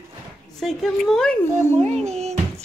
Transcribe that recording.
Say good morning. Good morning.